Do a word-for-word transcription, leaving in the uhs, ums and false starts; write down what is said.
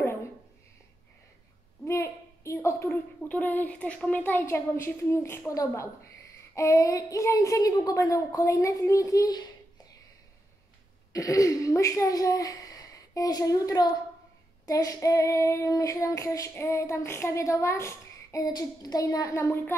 I o których, o których też pamiętajcie, jak wam się filmik spodobał. I za, za niedługo będą kolejne filmiki. Myślę, że, że jutro też yy, myślę, coś yy, tam wstawię do was, yy, znaczy tutaj na, na mój kanał.